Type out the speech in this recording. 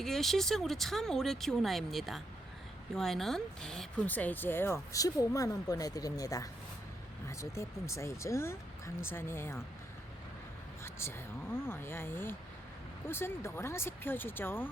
이게 실생으로 참 오래 키운 아이입니다. 이 아이는 대품 사이즈예요. 15만원 보내드립니다. 아주 대품 사이즈 광산이에요. 멋져요. 이 아이. 꽃은 노란색 펴주죠.